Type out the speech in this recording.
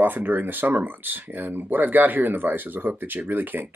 Often during the summer months. And what I've got here in the vise is a hook that you really can't